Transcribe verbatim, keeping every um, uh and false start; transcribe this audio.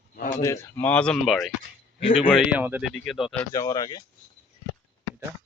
আমাদের মহাজন বাড়ি, হিন্দু বাড়ি আমাদের এদিকে দত্তর যাওয়ার আগে এটা।